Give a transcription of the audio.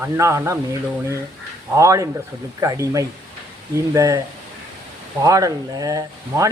அண்ணானா மேலோனே, ஆள் என்ற சொல்லுக்கு அடிமை. இந்த பாடலில்.